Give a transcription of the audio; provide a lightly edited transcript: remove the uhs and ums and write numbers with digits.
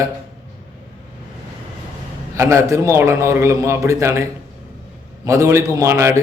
அண்ணா திருமாவளவன் அவர்களும் அப்படித்தானே? மது ஒழிப்பு மாநாடு.